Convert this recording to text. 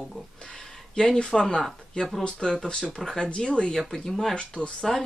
Я не фанат, я просто это все проходила, и я понимаю, что сами